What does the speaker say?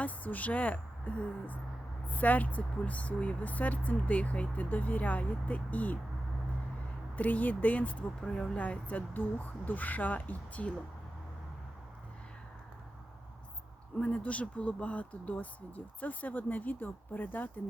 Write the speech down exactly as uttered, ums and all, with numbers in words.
Вас вже серце пульсує, ви серцем дихаєте, довіряєте, і триєдинство проявляється: дух, душа і тіло. У мене дуже було багато досвідів. Це все в одне відео передати.